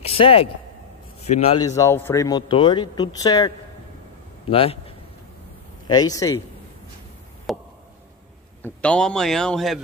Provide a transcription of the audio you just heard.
Que segue. Finalizar o freio motor e tudo certo, né? É isso aí. Então amanhã o